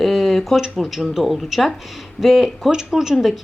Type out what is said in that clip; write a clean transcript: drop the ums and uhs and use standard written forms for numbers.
Koç burcunda olacak ve Koç burcundaki